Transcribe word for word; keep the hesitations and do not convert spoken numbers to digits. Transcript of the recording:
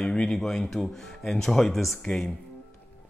You're really going to enjoy this game.